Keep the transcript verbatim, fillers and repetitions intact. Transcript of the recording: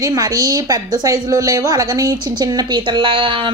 ఇది మరీ పెద్ద సైజులో లేవు, అలాగని చిన్న చిన్న పీతల్లా.